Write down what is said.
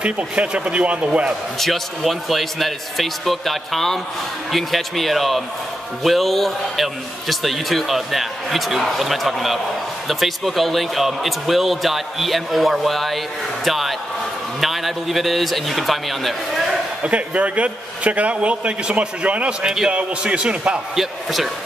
People catch up with you on the web? Just one place, and that is facebook.com. You can catch me at Will, just the YouTube, YouTube, what am I talking about? The Facebook link, it's will.emory.9, I believe it is, and you can find me on there. Okay, very good. Check it out, Will. Thank you so much for joining us, and we'll see you soon at POW. Yep, for sure.